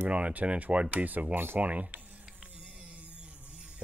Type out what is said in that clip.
Even on a 10-inch wide piece of 120.